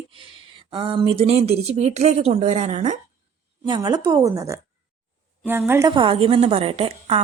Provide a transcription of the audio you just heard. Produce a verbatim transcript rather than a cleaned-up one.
മിഥുനെയും തിരിച്ച് വീട്ടിലേക്ക് കൊണ്ടുവരാനാണ് ഞങ്ങൾ പോകുന്നത്. ഞങ്ങളുടെ ഭാഗ്യമെന്ന് പറയട്ടെ.